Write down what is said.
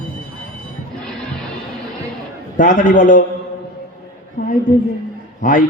তাড়াতাড়ি বলো। হাইড্রোজেন।